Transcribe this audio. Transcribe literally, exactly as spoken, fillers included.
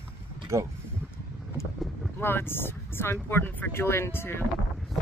Go. Well, it's so important for Julian to.